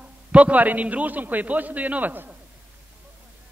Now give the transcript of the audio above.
pokvarenim društvom koje posjeduje novac.